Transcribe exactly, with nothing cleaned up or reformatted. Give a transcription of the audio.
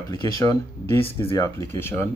Application. This is the application.